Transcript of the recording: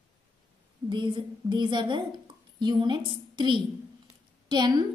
These are the units 3, 10.